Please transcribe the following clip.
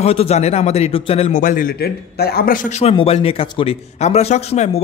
হয়তো জানেন আমাদের YouTube channel mobile related, তাই আমরা সবসময় মোবাইল নিয়ে কাজ করি। আমরা সবসময়।